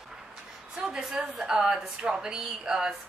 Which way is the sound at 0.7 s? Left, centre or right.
Centre.